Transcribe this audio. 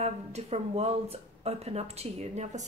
Have different worlds open up to you. Now, for